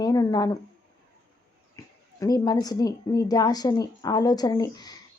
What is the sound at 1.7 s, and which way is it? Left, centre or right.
Speech, centre.